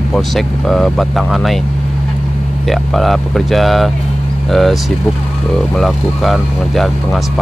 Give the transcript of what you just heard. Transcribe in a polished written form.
Polsek Batang Anai. Ya, para pekerja sibuk melakukan pengerjaan.